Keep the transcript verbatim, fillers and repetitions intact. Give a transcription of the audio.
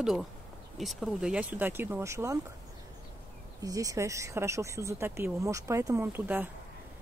Из пруда я сюда кинула шланг. И здесь, конечно, хорошо все затопило. Может, поэтому он туда.